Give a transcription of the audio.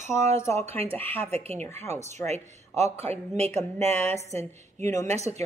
Cause all kinds of havoc in your house, right? Make a mess and, you know, mess with your